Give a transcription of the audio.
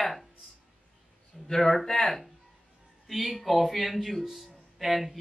So there are 10. Tea, coffee, and juice. 10.